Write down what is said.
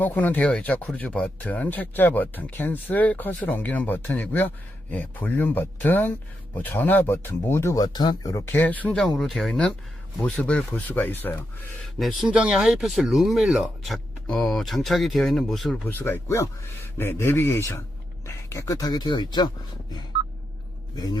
리모컨은 되어 있죠. 크루즈 버튼, 책자 버튼, 캔슬, 컷을 옮기는 버튼이고요. 예, 볼륨 버튼, 뭐 전화 버튼, 모드 버튼 이렇게 순정으로 되어 있는 모습을 볼 수가 있어요. 네, 순정의 하이패스 룸미러 장착이 되어 있는 모습을 볼 수가 있고요. 네, 내비게이션, 네, 깨끗하게 되어 있죠. 네, 메뉴.